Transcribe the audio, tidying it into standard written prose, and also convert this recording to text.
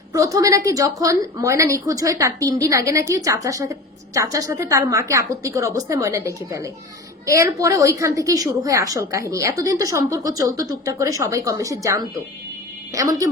প্রথমে নাকি যখন ময়না নিখোঁজ হয় তার 3 দিন আগে নাকি চাচার সাথে তার মাকে আপত্তিকর অবস্থায় ময়না দেখে ফেলে। এরপরে ওইখান থেকেই শুরু হয় আসল কাহিনী। এতদিন তো সম্পর্ক চলতো টুকটাক করে, সবাই কম বেশি জানতো, এমনকি।